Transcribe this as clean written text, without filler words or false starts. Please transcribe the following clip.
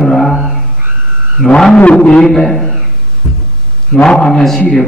ဆိုတာ နွားနို့ပေးမဲ့ နွားမှများရှိတယ်။